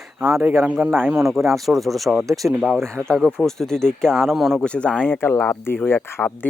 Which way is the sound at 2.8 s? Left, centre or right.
Right.